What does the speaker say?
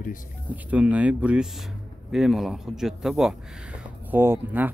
2 tonna 100 bemalol hujjatda bor. Xo'p, narx.